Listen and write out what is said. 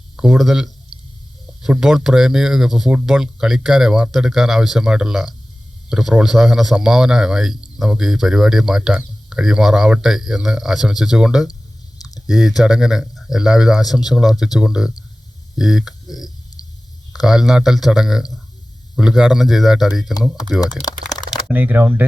കൂടുതൽ ഫുട്ബോൾ കളിക്കാരെ വാർത്തെടുക്കാൻ ആവശ്യമായിട്ടുള്ള ഒരു പ്രോത്സാഹന സംഭാവനയായി നമുക്ക് ഈ പരിപാടിയെ മാറ്റാൻ കഴിയുമാറാവട്ടെ എന്ന് ആശംസിച്ചുകൊണ്ട്, ഈ ചടങ്ങിന് എല്ലാവിധ ആശംസകളും അർപ്പിച്ചുകൊണ്ട് ഈ കാൽനാട്ടൽ ചടങ്ങ് ഉദ്ഘാടനം ചെയ്തതായിട്ട് അറിയിക്കുന്നു. അഭിവാദ്യം. ഈ ഗ്രൗണ്ട്.